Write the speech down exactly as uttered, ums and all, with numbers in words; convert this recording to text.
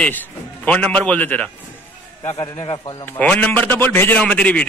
Phone number बोल दे तेरा। क्या करने का phone number? Phone number तो बोल, भेज रहा हूँ मैं तेरी वीडियो।